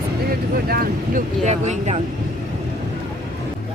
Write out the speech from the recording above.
They have to go down. Look, they are going down.